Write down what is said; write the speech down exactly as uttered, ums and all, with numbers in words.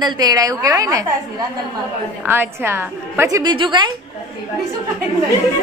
તેડા એવું કહેવાય ને? અચ્છા, પછી બીજું કઈ?